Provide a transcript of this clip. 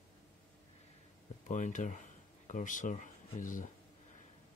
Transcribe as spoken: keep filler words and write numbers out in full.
The pointer cursor is.